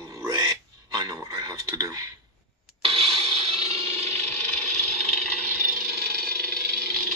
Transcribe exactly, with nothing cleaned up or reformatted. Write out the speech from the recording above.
Ray. I know what I have to do.